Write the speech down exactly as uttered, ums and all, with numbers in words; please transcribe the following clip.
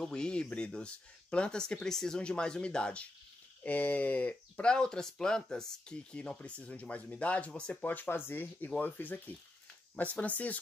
Ou híbridos, plantas que precisam de mais umidade. É, para outras plantas que, que não precisam de mais umidade, você pode fazer igual eu fiz aqui. Mas, Francisco,